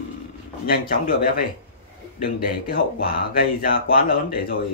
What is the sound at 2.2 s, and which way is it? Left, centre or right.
Speech, left.